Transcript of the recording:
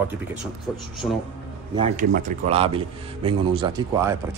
Prototipi che sono neanche immatricolabili, vengono usati qua e praticamente.